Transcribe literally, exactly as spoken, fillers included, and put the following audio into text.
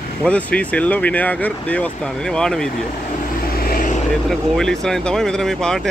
මොකද ශ්‍රී සෙල්ව විනායකර් දේවස්ථානයනේ වාන වීදිය. එතන කෝවිල ඉස්සරහින් තමයි මෙතන මේ පාරට.